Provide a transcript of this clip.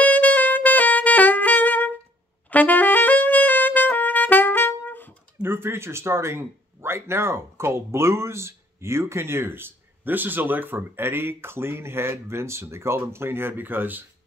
New feature starting right now called Blues You Can Use. This is a lick from Eddie Cleanhead Vinson. They called him Cleanhead because